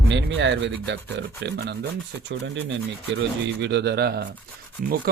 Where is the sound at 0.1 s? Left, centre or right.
Right.